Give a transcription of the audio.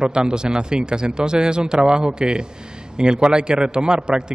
Rotándose en las fincas. Entonces es un trabajo en el cual hay que retomar prácticamente.